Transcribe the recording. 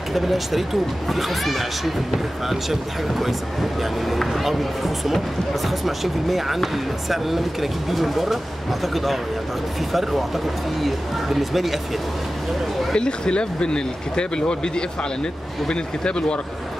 الكتاب اللي أنا اشتريته فيه خصم 20%، فأنا شايف دي حاجة كويسة، يعني بيبقى فيه خصومات بس خصم 20% عن السعر اللي أنا ممكن أجيب بيه من بره. أعتقد يعني أعتقد في فرق، واعتقد في بالنسبة لي أفيد. إيه الاختلاف بين الكتاب اللي هو ال PDF على النت وبين الكتاب الورقي؟